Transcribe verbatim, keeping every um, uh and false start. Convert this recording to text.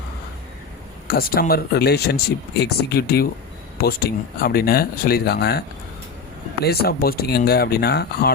Customer relationship executive posting அப்படின்னு சொல்லியிருக்காங்க. Place of posting எங்கே அப்படின்னா.